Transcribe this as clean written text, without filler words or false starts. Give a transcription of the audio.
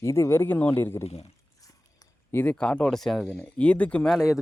இது வரைக்கும் நோண்டி இருக்கிறீங்க. இது காட்டோட சேர்ந்ததுன்னு. இதுக்கு மேலே எதுக்கு?